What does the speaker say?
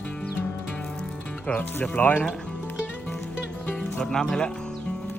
ก็เรียบร้อยนะฮะ รดน้ำให้แล้ว